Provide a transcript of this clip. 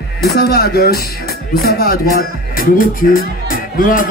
Nou sava a gosh, nou sava a droit, nou rokil, nou avans.